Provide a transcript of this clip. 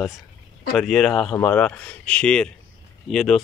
बस। और ये रहा हमारा शेर। ये दोस्तों।